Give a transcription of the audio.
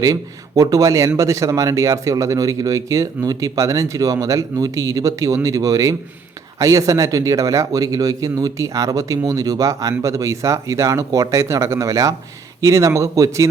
വരെയും ഒട്ടുപാൽ 80% DRC ഉള്ളതിന് ഒരു കിലോയ്ക്ക് 115 രൂപ മുതൽ 121 രൂപ വരെയും ISNA 20യുടെ വില ഒരു കിലോയ്ക്ക് 163 രൂപ 50 പൈസ. ഇതാണ് കോട്ടയത്ത് നടക്കുന്ന വില. ഇനി നമുക്ക് കൊച്ചി.